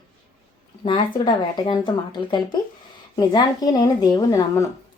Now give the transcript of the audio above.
నాస్తికుడు ఆ వేటగానితో మాటలు కలిపి, నిజానికి నేను దేవుణ్ణి నమ్మను.